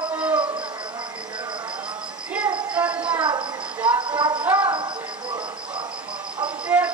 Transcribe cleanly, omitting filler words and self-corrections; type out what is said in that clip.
फिर करना विद्या का ध्यान। अब।